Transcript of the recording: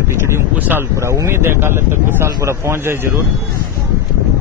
खिचड़ी कुशालपुरा। उम्मीद है कल तक कुशालपुरा पहुंच जाए जरूर।